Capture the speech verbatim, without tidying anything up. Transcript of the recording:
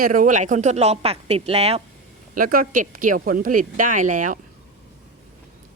รู้หลายคนทดลองปักติดแล้ว แล้วก็เก็บเกี่ยวผลผลิตได้แล้ว